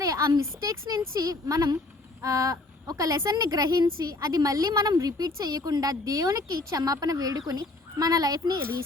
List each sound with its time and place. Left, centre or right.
0.0 s a woman's voice: right